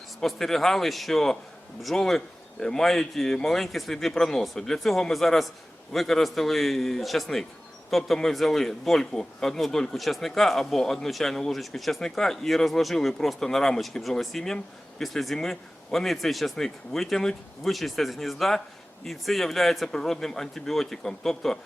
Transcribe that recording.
Спостерігали, що бджоли мають маленькі сліди проносу. Для цього ми зараз використали часник. Тобто ми взяли одну дольку часника або одну чайну ложечку часника і розложили просто на рамочки бджолосім'ям після зими. Вони цей часник витягнуть, вичистять з гнізда, і це є природним антибіотиком. Тобто